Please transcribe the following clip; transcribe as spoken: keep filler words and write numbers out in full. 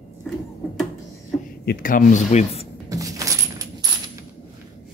It comes with.